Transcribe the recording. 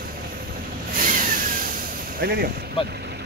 Ahí le dio. Vale.